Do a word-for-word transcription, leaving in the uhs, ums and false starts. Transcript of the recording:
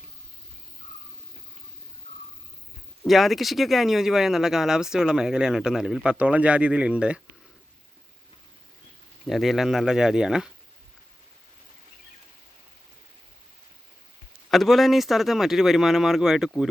ജാതി കൃഷിക്കൊക്കെ അനുയോജ്യമായ നല്ല കാലാവസ്ഥയുള്ള മേഖലയാണ് കേട്ടോ. നിലവിൽ പത്തോളം ജാതി ഇതിലുണ്ട്. ജാതിയെല്ലാം നല്ല ജാതിയാണ്. അതുപോലെ തന്നെ ഈ സ്ഥലത്ത് മറ്റൊരു വരുമാന മാർഗ്ഗമായിട്ട് കുരു.